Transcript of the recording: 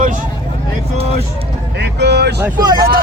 21, 21।